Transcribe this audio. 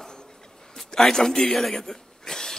I something.